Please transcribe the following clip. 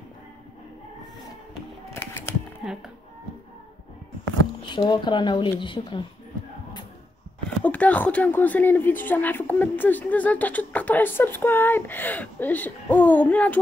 هكا. شكرا وليدي، شكرا. وكدا اخوتي نكون سالينا الفيديو تاعنا، عافاكم ما تنساوش تنزلوا تحت تضغطوا على ال subscribe ومنين.